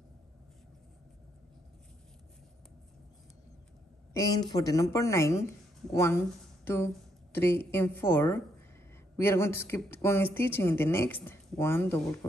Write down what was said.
And for the number 9, 1, 2, 3, and 4, we are going to skip one stitch, and in the next one double crochet.